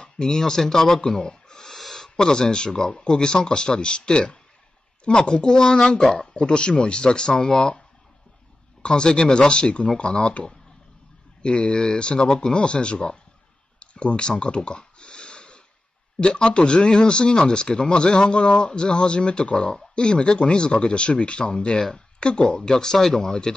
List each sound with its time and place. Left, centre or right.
0.2 s speech: centre
1.2 s snort: left
1.8 s a sound: centre
2.0 s speech: left
6.1 s speech: left
8.8 s speech: left
11.4 s speech: left
13.7 s a sound: left
16.2 s speech: left
22.7 s speech: centre